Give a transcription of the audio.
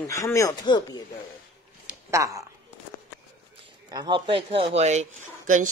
它没有特别的大。然后贝克灰跟。